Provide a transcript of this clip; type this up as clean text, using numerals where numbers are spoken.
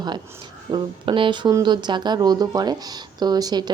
হয়, মানে সুন্দর জায়গা, রোদও পড়ে, তো সেটা।